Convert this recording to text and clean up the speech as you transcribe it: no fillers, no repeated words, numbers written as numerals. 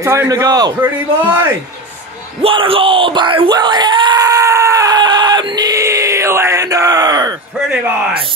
Time to go. Pretty boy. What a goal by William Nylander! Pretty boy.